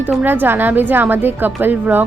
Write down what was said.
তোমরা জানাবে যে আমাদের কাপল ভ্লগ।